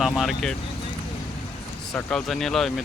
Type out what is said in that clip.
Market सकाळचा नेला आहे.